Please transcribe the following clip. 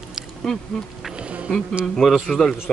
Мы рассуждали, что